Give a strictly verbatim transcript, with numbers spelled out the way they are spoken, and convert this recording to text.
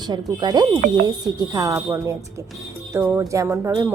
Pressure কুকারে দিয়ে city খাওয়াবো আমি আজকে। তো যেমনভাবে।